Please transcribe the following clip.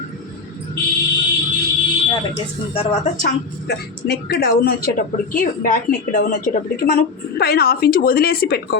ఇలా పెట్టేసుకున్న తర్వాత chunk neck down వచ్చేటప్పటికి, back neck down వచ్చేటప్పటికి మనం పైన హాఫ్ ఇంచ్ వదిలేసి పెట్టుకోవాలి.